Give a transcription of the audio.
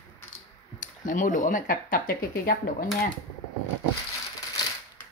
Mẹ mua đũa, mẹ tập cho cái gắp đũa nha.